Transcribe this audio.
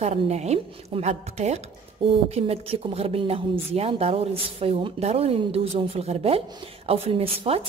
الناعم ومع الدقيق، وكما قلت لكم غربلناهم مزيان. ضروري نصفيهم، ضروري ندوزوهم في الغربال أو في المصفات.